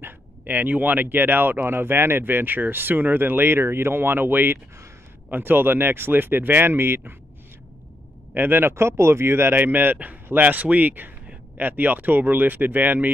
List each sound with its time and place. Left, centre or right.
0.0 s speech: right
8.4 s speech: right